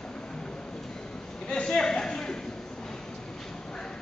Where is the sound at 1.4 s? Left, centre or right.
Centre.